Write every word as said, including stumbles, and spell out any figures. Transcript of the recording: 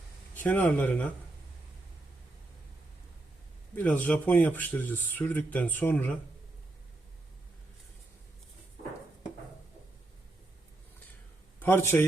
Kenarlarına biraz Japon yapıştırıcısı sürdükten sonra parçayı